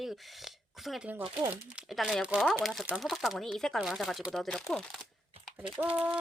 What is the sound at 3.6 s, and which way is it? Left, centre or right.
Speech, centre.